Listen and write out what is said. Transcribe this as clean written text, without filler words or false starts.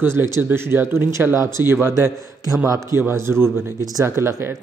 Lectures bye Shujaat, और इंशाअल्लाह आपसे ये वादा है कि हम आपकी आवाज़ ज़रूर बनेंगे। जज़ाकल्लाह खैर।